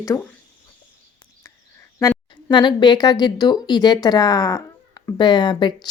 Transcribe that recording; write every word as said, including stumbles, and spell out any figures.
ನನ್ ನನಗೆ ಬೇಕಾಗಿದ್ದು ಇದೇ ಥರ ಬೆಡ್.